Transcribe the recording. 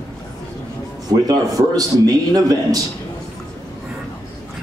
With our first main event.